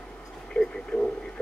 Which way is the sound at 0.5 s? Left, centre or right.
Centre.